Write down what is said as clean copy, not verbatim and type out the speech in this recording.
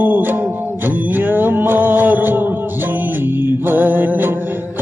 ધન્ય મારું જીવન.